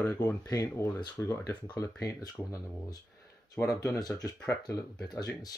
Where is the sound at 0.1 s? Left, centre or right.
Left.